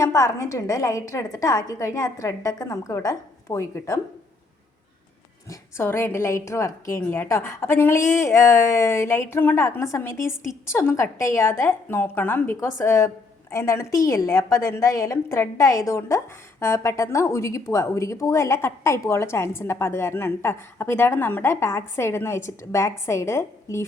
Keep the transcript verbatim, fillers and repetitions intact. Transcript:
ഞാൻ പറഞ്ഞിട്ടുണ്ട്, ലൈറ്റർ എടുത്തിട്ട് ആക്കി കഴിഞ്ഞാൽ ആ ത്രെഡൊക്കെ നമുക്കിവിടെ പോയി കിട്ടും. സോറി, എന്റെ ലൈറ്റർ വർക്ക് ചെയ്യണില്ല കേട്ടോ. അപ്പോൾ നിങ്ങൾ ഈ ലൈറ്ററും കൊണ്ടാക്കുന്ന സമയത്ത് ഈ സ്റ്റിച്ചൊന്നും കട്ട് ചെയ്യാതെ നോക്കണം. Because എന്താണ്, തീയല്ലേ, അപ്പോൾ അതെന്തായാലും ത്രെഡ് ആയതുകൊണ്ട് പെട്ടെന്ന് ഉരുകി പോവുക, ഉരുകി പോവുകയല്ല, കട്ടായി പോകാനുള്ള ചാൻസ് ഉണ്ട്. അപ്പോൾ അത് കാരണമാണ് കേട്ടോ. അപ്പോൾ ഇതാണ് നമ്മുടെ ബാക്ക് സൈഡിൽ നിന്ന് വെച്ചിട്ട് back side leaf.